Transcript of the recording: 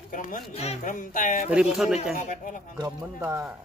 Grŏm mơ̆n, grŏm tai. Rĭm thŭn anai čeh. Grŏm mơ̆n ta.